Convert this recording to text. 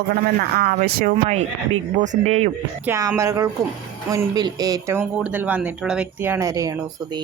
പോകണമെന്ന ആവശ്യവുമായി ബിഗ് ബോസിന്റെയും ക്യാമറകൾക്കും മുൻപിൽ ഏറ്റവും കൂടുതൽ വന്നിട്ടുള്ള വ്യക്തിയാണ് രേണു സുധി.